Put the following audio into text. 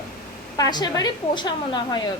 পাশের বাড়ি পোষা মনে হয় ওর।